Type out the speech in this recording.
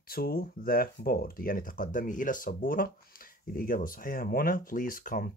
to the board، يعني تقدمي إلى السبورة. الإجابة الصحيحة منى please come.